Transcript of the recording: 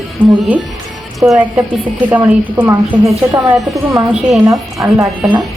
মুরগির। তো একটা পিসের থেকে আমার এইটুকু মাংস হয়েছে, তো আমার এতটুকু মাংসই এনাফ, আর লাগবে না।